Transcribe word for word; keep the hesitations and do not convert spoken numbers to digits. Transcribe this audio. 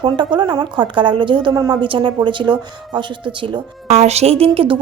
ফোনটা করলো না, আমার খটকা লাগলো, যেহেতু আমার মা বিছানায় পড়েছিল, অসুস্থ ছিল। আর সেই দিনকে দুপুর।